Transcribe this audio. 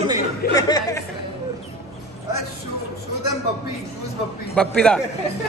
Show them Bappi. Who's Bappi? Bappi da.